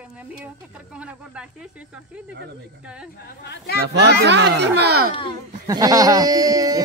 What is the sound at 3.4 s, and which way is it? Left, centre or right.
Speech, left.